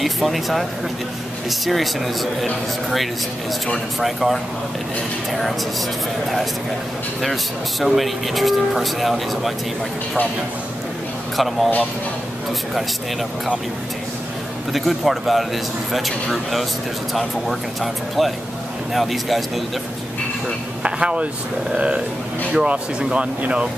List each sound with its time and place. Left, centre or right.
0.0 s a man's voice: centre
3.6 s a man's voice: centre
7.8 s a man's voice: centre
11.3 s a man's voice: centre
14.7 s a man's voice: centre
18.9 s a man's voice: centre
20.8 s speech: right